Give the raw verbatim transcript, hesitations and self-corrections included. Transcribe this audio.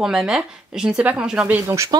Pour ma mère, je ne sais pas comment je vais l'emballer, donc je pense.